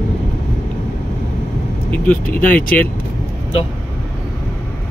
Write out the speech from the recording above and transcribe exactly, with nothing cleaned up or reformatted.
இது இதான் ஹெச்ஏஎல். இதோ.